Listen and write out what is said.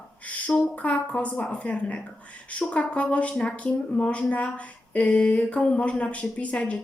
Szuka kozła ofiarnego. Szuka kogoś, komu można przypisać, że